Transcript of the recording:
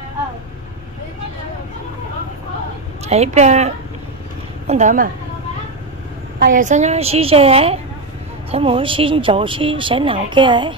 Ấy bây giờ, ua ntawd mas. Yog txhob nyob sib ze, txhob mus sib ntsauv sib saib nam ua ke.